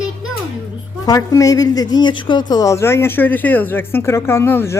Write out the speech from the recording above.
Çilekli alıyoruz. Farklı meyveli dediğin ya çikolatalı alacaksın ya şöyle şey alacaksın, krokanlı alacaksın.